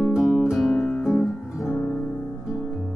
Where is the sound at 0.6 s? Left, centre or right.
Centre.